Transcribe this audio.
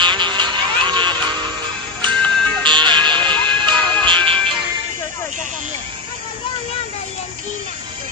对对，在上面。那个亮亮的眼睛。